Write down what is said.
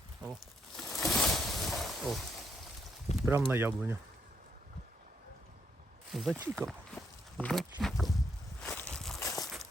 О. О. Прям на яблуню. Зачікав. Зачікав.